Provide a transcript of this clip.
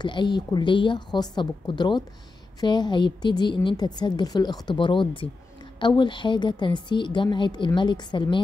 لأي كلية خاصة بالقدرات، فهيبتدي ان انت تسجل في الاختبارات دي. أول حاجة تنسيق جامعة الملك سلمان.